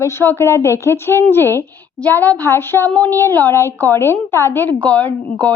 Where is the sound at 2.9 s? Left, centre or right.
Centre.